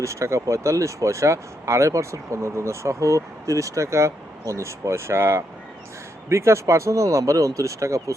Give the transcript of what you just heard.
30 টাকা 45 পয়সা, 2.5% প্রণোদনা সহ 30 টাকা 19 পয়সা। বিকাশ পার্সোনাল নাম্বারে 29 টাকা।